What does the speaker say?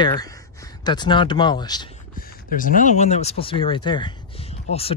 There, that's now demolished. There's another one that was supposed to be right there, also.